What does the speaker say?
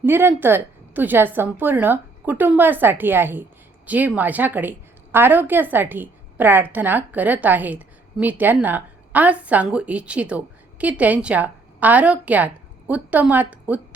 निरंतर तुझ्या संपूर्ण कुटुंबासाठी आहे. जे माझ्याकडे आरोग्यासाठी प्रार्थना करत आहेत, मी त्यांना आज सांगू इच्छितो की त्यांच्या आरोग्यात उत्तमात उत्तम.